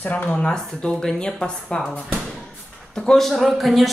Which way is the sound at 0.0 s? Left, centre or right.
Left.